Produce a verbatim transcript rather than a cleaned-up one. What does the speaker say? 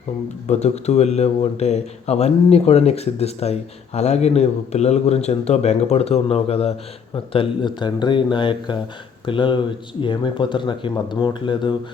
బతుకుతూ వెళ్ళావు అంటే అవన్నీ కూడా నీకు సిద్ధిస్తాయి. అలాగే నీవు పిల్లల గురించి ఎంతో బెంగపడుతూ ఉన్నావు కదా, తల్లి తండ్రి నా యొక్క పిల్లలు ఏమైపోతారో నాకు ఏం అర్థం అవ్వట్లేదు.